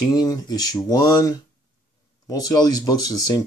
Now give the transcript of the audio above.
Issue 1. Mostly all these books are the same.